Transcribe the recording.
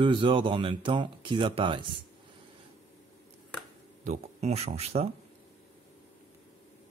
Deux ordres en même temps qui apparaissent. Donc on change ça.